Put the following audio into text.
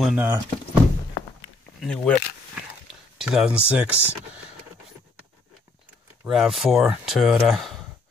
New whip, 2006 RAV4 Toyota.